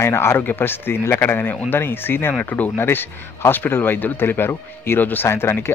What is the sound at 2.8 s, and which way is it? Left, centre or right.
Speech, left.